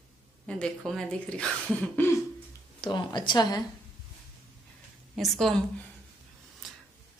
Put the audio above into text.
ये देखो, मैं दिख रही हूँ। तो अच्छा है, इसको हम।